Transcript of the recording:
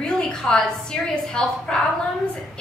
Really cause serious health problems.